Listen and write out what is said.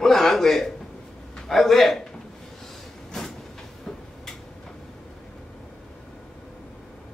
ほな、早くえ。早くえ。